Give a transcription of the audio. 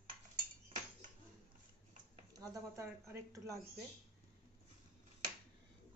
আদা বাটা আরেকটু লাগবে।